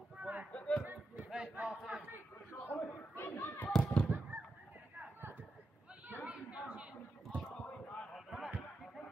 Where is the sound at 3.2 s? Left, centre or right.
Left.